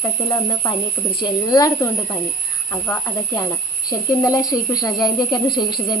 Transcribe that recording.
മൊത്തത്തിലൊന്ന് പനിയൊക്കെ പിടിച്ച് എല്ലായിടത്തും ഉണ്ട് പനി. അപ്പോൾ അതൊക്കെയാണ്. ശരിക്കും ഇന്നലെ ശ്രീകൃഷ്ണ ജയന്തിയൊക്കെ ആയിരുന്നു. ശ്രീകൃഷ്ണ ജയന്തി.